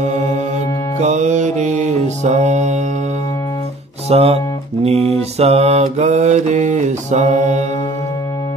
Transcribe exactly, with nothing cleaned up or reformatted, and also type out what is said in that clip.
ग रे सा, सा नी सा ग रे सा।